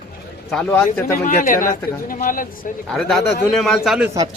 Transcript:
चालू असते तर मग घेतलं नसतं का? जुने माल. अरे दादा, जुने माल चालू आहे. 700.